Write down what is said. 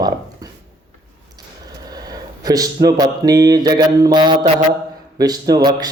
విష్ణుపత్ని జగన్మాతః. విష్ణువక్ష.